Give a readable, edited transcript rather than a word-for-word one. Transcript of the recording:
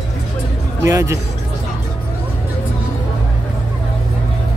Ni aje?